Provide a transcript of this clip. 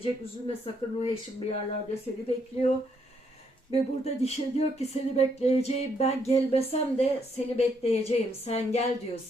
Üzülme sakın, ruh eşim bir yerlerde seni bekliyor. Ve burada dişe diyor ki seni bekleyeceğim, ben gelmesem de seni bekleyeceğim, sen gel diyor.